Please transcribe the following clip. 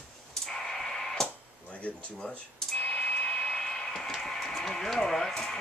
Am I getting too much? No, you're all right.